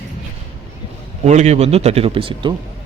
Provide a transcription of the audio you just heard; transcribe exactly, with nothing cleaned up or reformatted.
ಹೋಳಿಗೆ ಬಂದು thirty rupees ಇತ್ತು.